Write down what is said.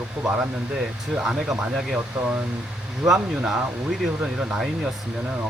놓고 말았는데, 즉 안에가 만약에 어떤 유압유나 오일이 흐르는 이런 라인이었으면은.